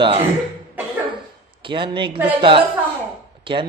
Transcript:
¿Qué anécdota? Pero yo los amo. ¿Qué